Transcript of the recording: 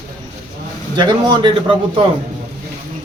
జగన్మోహన్ రెడ్డి ప్రభుత్వం.